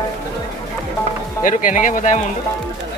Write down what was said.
এইটো কেনেকৈ বজায় মনটো?